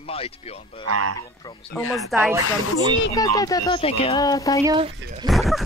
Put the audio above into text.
Might be on, but he won't promise. Almost died from this. Yeah.